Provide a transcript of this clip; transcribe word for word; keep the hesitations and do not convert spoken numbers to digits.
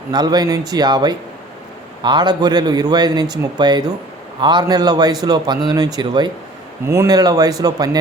నలభై నుంచి యాభై, ఆడ గొర్రెలు ఇరవై ఐదు నుంచి ముప్పై ఐదు, ఆరు నెలల వయసులో పంతొమ్మిది నుంచి ఇరవై, మూడు నెలల వయసులో పన్నెండు.